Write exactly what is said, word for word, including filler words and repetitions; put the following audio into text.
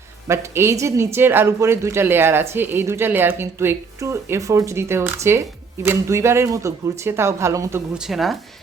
But এই যে নিচের আর উপরের দুইটা লেয়ার আছে, এই দুইটা লেয়ার কিন্তু একটু এফোর্ট দিতে হচ্ছে। ইভেন দুইবারের মতো ঘুরছে, তাও ভালো মতো ঘুরছে না।